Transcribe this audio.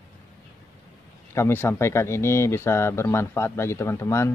kami sampaikan ini bisa bermanfaat bagi teman-teman.